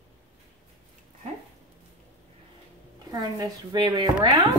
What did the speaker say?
Okay. Turn this baby around.